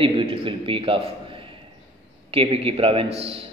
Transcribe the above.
Beautiful peak of KPK province.